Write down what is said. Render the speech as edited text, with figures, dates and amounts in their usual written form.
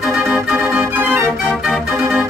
(no speech)